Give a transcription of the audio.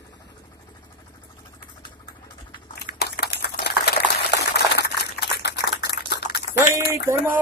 શહીદ ધર્મા.